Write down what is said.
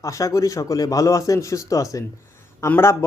আশা করি সকলে ভালো আছেন, সুস্থ আছেন। আমরা।